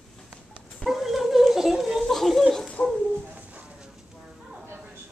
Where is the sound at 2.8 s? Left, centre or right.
Left.